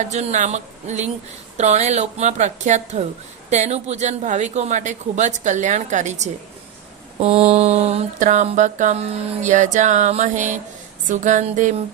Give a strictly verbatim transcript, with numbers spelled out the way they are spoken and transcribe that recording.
મલ્લિકાર્જુન નામક લિંગ ત્રણેય લોકમાં પ્રખ્યાત થયું. તેનું પૂજન ભાવિકો માટે ખૂબ જ કલ્યાણકારી છે. ઓમ ત્ર્યંબકમ યજામહે સુગંધિમ.